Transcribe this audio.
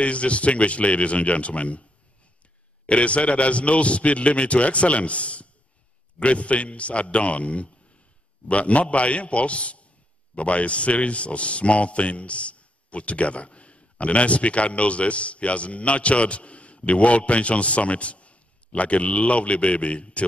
Distinguished ladies and gentlemen, it is said that there's no speed limit to excellence. Great things are done, but not by impulse, but by a series of small things put together. And the next speaker knows this. He has nurtured the World Pension Summit like a lovely baby till